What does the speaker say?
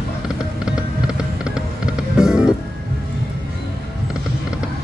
(no speech)